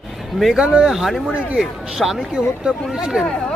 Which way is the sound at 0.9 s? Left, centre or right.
Centre.